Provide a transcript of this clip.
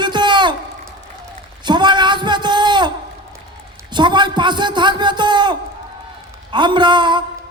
তো সবাই আসবে তো, সবাই পাশে থাকবে তো? আমরা।